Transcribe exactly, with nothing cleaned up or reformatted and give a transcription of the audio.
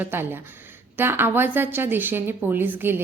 आल्या. त्या आवाजाच्या दिशेने पोलीस गेले.